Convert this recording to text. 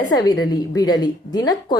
ಕೆಲಸವಿರಲಿ ಬಿಡಲಿ, ದಿನಕ್ಕೊಂದು.